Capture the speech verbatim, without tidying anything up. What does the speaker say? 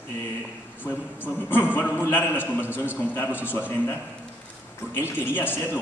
Eh, fue, fue, fueron muy largas las conversaciones con Carlos y su agenda, porque él quería hacerlo.